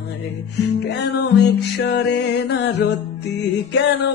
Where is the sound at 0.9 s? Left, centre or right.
Left.